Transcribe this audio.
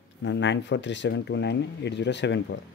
9437298074।